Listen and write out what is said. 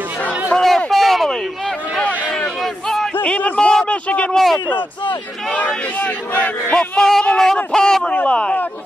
For their families. Even more Michigan workers will fall below the poverty line.